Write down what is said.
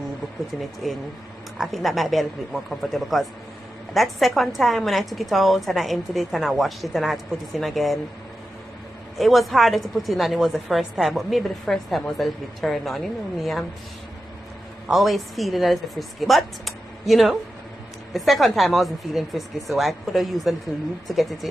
Putting it in. I think that might be a little bit more comfortable because that second time when I took it out and I emptied it and I washed it and I had to put it in again, it was harder to put in than it was the first time. But maybe the first time was a little bit turned on. You know me, I'm always feeling a little frisky. But, you know, the second time I wasn't feeling frisky, so I could have used a little lube to get it in.